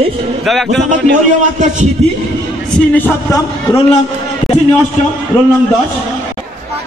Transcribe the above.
মোসাম্মদ মরিয়ম আক্তার স্মৃতি, শ্রেণী সপ্তম, রোল নং শ্রেণী অষ্টম, রোল নং 10।